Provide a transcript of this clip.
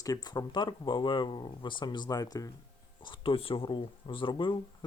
Escape from Tarkov, але ви самі знаєте, хто цю гру зробив.